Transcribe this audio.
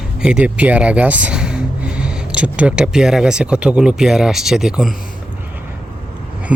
এই যে পেয়ারা গাছ, ছোট্ট একটা পেয়ারা গাছে কতগুলো পেয়ারা আসছে দেখুন।